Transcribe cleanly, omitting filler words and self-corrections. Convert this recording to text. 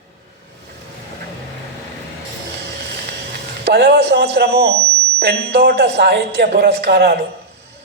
10వ సంవత్సరము పెందోట సాహిత్య పురస్కారాలు.